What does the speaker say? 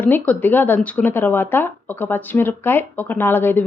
కొద్దిగా దంచుకున్న తర్వాత ఒక పచ్చిమిరపకాయ, ఒక 4-5.